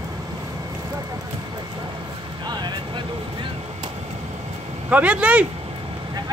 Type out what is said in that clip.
Non, elle avait pas 12 000. Combien de livres?